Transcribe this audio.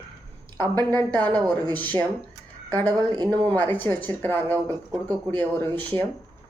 அபண்டண்ட்டான ஒரு விஷயம். கடவுள் இன்னமும் மறைச்சி வச்சுருக்கிறாங்க உங்களுக்கு கொடுக்கக்கூடிய ஒரு விஷயம்.